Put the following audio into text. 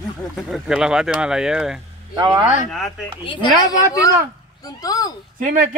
Que la Fátima la lleve. Cabal. Mira, Fátima. Tuntún. Sí me